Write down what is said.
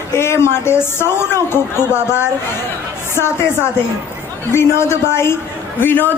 એ માટે સૌનો ખૂબ ખૂબ આભાર. સાથે સાથે વિનોદભાઈ, વિનોદ.